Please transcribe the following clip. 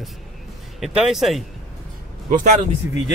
Então é isso aí. Gostaram desse vídeo?